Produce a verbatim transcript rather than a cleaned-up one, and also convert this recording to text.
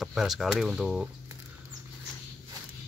Tebal sekali untuk.